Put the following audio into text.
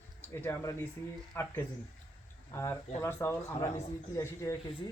এটা আমরা নিয়েছি 8 কেজি। আর কলার চাউল আমরা নিয়েছি 83 টাকা কেজি।